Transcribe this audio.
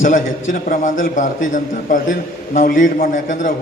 ಸಲ ಹೆಚ್ಚಿನ ಪ್ರಮಾಣದಲ್ಲಿ ಭಾರತೀಯ ಜನತಾ ಪಾರ್ಟಿ ನಾವು ಲೀಡ್ ಮಾಡೋಣ. ಯಾಕಂದ್ರೆ.